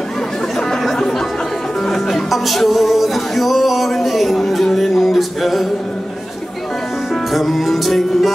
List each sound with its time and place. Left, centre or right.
0.6 s chatter: centre
1.9 s music: centre
7.3 s music: centre